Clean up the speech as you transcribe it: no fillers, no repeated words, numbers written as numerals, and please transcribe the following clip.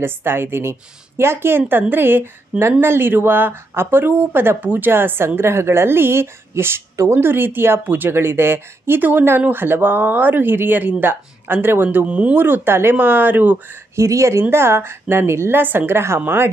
ತಿಳಿಸ್ತಾ ಇದ್ದೀನಿ. ಯಾಕೆ ಅಂತಂದರೆ ನನ್ನಲ್ಲಿರುವ ಅಪರೂಪದ ಪೂಜಾ ಸಂಗ್ರಹಗಳಲ್ಲಿ ಎಷ್ಟೊಂದು ರೀತಿಯ ಪೂಜೆಗಳಿದೆ. ಇದು ನಾನು ಹಲವಾರು ಹಿರಿಯರಿಂದ, ಅಂದರೆ ಒಂದು 3 ತಲೆಮಾರು ಹಿರಿಯರಿಂದ ನಾನೆಲ್ಲ ಸಂಗ್ರಹ ಮಾಡಿ.